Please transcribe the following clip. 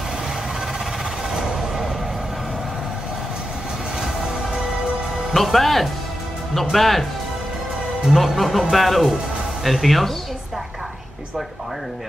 Not bad. Not bad. Not bad at all. Anything else? Who is that guy? He's like Iron Man.